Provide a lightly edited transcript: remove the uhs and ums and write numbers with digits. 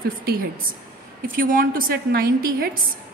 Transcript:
50 heads. If you want to set 90 heads,